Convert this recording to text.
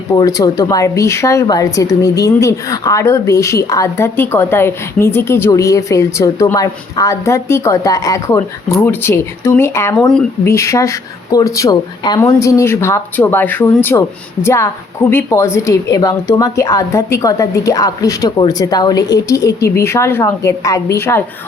পড়ছো, তোমার বিশ্বাস বাড়ছে, তুমি দিন দিন আরও বেশি আধ্যাত্মিকতায় নিজেকে জড়িয়ে ফেলছো। তোমার আধ্যাত্মিকতা এখন ঘুরছে। তুমি এমন বিশ্বাস করছো, এমন জিনিস ভাবছো বা শুনছো যা খুবই পজিটিভ এবং তোমাকে আধ্যাত্মিকতার দিকে আকৃষ্ট করছে। তাহলে এটি একটি বিশাল সংকেত, এক বিশাল।